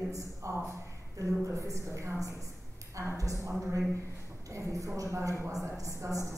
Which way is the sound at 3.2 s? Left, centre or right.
Right.